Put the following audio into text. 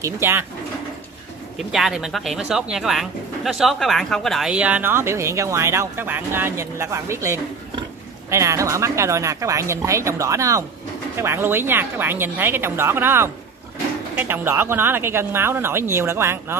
Kiểm tra thì mình phát hiện nó sốt nha các bạn. Nó sốt các bạn không có đợi nó biểu hiện ra ngoài đâu, các bạn nhìn là các bạn biết liền. Đây nè, nó mở mắt ra rồi nè, các bạn nhìn thấy tròng đỏ nó không? Các bạn lưu ý nha, các bạn nhìn thấy cái tròng đỏ của nó không? Cái tròng đỏ của nó là cái gân máu nó nổi nhiều nè các bạn.